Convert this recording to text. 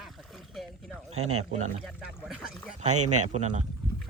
แข็งๆ พี่น้อง ไผแน่ผู้นั้นน่ะ ยันดำบ่ได้ ไผแม่ผู้นั้นน่ะ